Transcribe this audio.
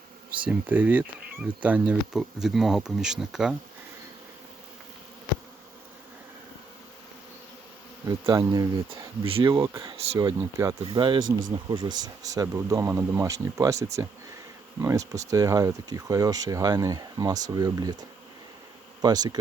Всім привіт! Вітання від мого помічника. Вітання від бджілок. Сьогодні 5 березня, знаходжусь в себе вдома на домашній пасіці. Ну і спостерігаю такий хороший, гарний масовий обліт. Пасіка.